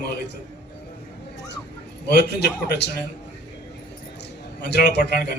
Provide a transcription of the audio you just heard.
మొదలవుతుంది. మొదటి నుంచి చెప్పుకుంటూ వచ్చిన నేను మంచిర్యాల పట్టణానికి.